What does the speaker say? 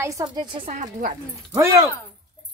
ई सब जे छै से हाथ धुआ दियौ। भैया।